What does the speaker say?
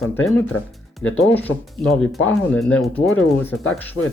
см для того, щоб нові пагони не утворювалися так швидко.